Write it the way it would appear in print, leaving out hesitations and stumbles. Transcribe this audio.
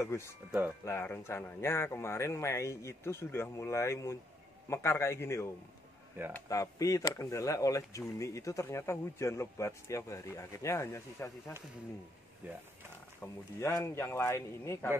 Bagus. Betul. Lah rencananya kemarin Mei itu sudah mulai mekar kayak gini Om. Ya. Tapi terkendala oleh Juni itu ternyata hujan lebat setiap hari. Akhirnya hanya sisa-sisa segini. Ya. Nah, kemudian yang lain ini karena